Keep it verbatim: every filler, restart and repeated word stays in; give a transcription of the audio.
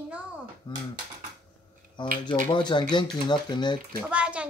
うん。あ、じゃあおばあちゃん元気になってねって。おばあちゃん。